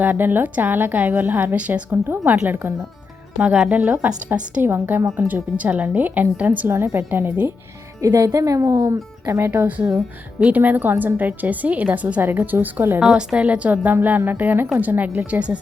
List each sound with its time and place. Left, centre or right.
0.0 s a woman's voice: right
3.7 s a woman's voice: right
6.7 s a woman's voice: right
8.0 s speech: right
9.5 s a woman's voice: right
13.0 s a woman's voice: centre